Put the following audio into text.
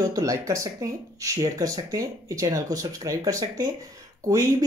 हो तो लाइक कर सकते हैं, शेयर कर सकते हैं, इस चैनल को सब्सक्राइब कर सकते हैं। कोई भी।